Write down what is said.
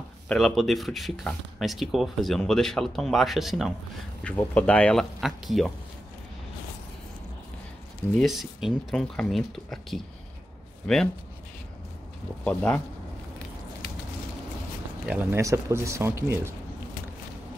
Para ela poder frutificar. Mas o que que eu vou fazer? Eu não vou deixar ela tão baixa assim não. Eu vou podar ela aqui, ó. Nesse entroncamento aqui. Tá vendo? Vou podar ela nessa posição aqui mesmo.